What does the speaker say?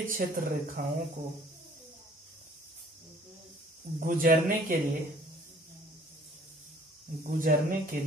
क्षेत्र रेखाओं को गुजरने के लिए।